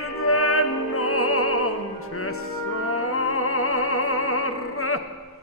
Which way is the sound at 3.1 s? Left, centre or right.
Left.